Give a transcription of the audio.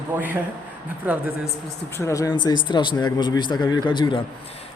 Boję. Naprawdę to jest po prostu przerażające i straszne, jak może być taka wielka dziura.